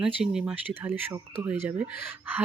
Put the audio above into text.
চিংড়ি মাছটি তাহলে শক্ত হয়ে যাবে।